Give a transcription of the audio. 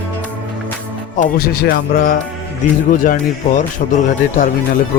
অবশেষে আমরা দীর্ঘ জার্নির পর সদরঘাটে টার্মিনালে।